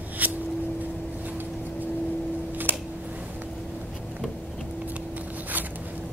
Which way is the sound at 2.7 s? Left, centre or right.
Right.